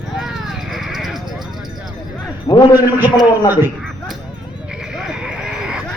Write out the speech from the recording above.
3 నిమిషములు ఉన్నది.